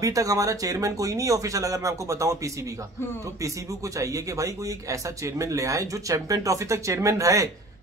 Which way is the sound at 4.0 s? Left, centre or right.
Right.